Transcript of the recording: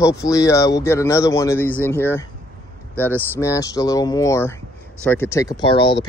Hopefully we'll get another one of these in here that is smashed a little more so I could take apart all the